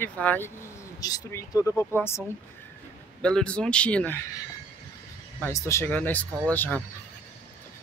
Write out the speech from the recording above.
Vai destruir toda a população belo-horizontina. Mas estou chegando na escola já.